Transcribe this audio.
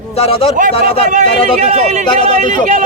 4000, 4000, 4200, 4200।